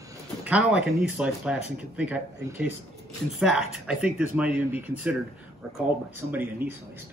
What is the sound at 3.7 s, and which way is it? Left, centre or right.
A man's voice, centre.